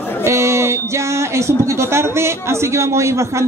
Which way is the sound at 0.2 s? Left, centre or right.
Right.